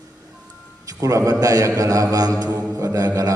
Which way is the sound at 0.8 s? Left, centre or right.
Right.